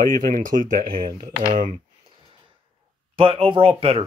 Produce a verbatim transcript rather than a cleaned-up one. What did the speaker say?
Why even include that hand? Um, but overall, better.